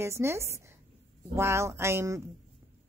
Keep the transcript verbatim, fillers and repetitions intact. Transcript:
Business while I'm